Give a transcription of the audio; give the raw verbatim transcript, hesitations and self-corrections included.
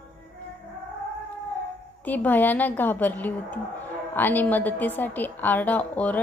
ती भयानक घाबरली होती आणि मदतीसाठी आरडाओरड.